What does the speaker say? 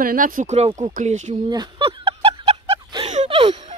Na cukrovku kliešť u mňa.